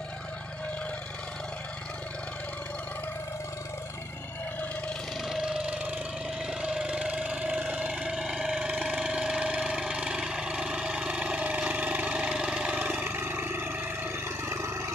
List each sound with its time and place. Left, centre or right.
5.3 s engine: centre
12.6 s vehicle: right
13.0 s vehicle: right
14.5 s vehicle: right